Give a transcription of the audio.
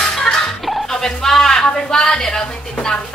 เอาเป็นว่า เอาเป็นว่าเดี๋ยวเราไปติดตาม